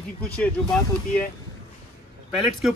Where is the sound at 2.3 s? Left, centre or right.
Centre.